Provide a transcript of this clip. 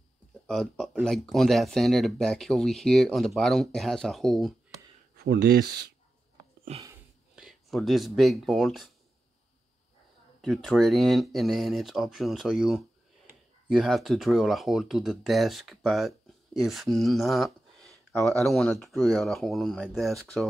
Like on that center, the back over here on the bottom, it has a hole for this big bolt to thread in, and then it's optional, so you have to drill a hole to the desk. But if not, I don't want to drill a hole on my desk, so.